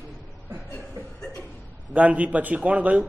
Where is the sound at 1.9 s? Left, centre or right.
Right.